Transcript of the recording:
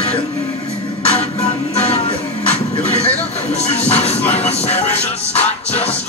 Yeah. You looking at Just like my Chevy. Just like.